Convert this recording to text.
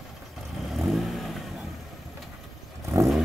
(no speech)